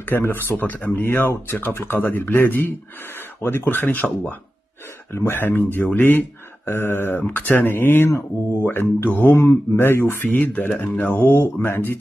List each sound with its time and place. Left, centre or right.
0.0 s speech: left
5.1 s speech: left
10.2 s speech: left